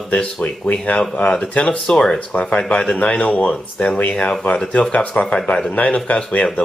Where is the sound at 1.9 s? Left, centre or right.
Centre.